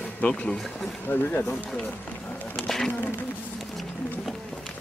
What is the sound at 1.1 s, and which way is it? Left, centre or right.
Speech, left.